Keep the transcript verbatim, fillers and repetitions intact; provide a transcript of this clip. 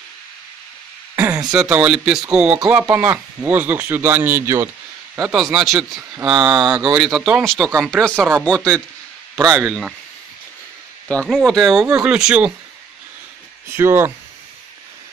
С этого лепесткового клапана воздух сюда не идет. Это значит, э, говорит о том, что компрессор работает правильно. Так, ну вот я его выключил. Все.